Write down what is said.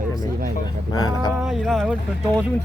FC มาอีกแล้วครับ มาแล้วครับ อีล่ามันโตซุน